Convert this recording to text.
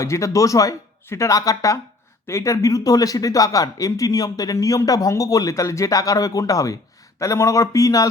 যেটা দোষ হয় সেটার আকারটা, তো এটার বিরুদ্ধ হলে সেটাই তো আকার, এমটি নিয়ম। তো এটা নিয়মটা ভঙ্গ করলে তাহলে যেটা আকার হবে কোনটা হবে? তাহলে মনে করো পি নাল।